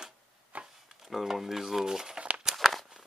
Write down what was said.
Another one of these little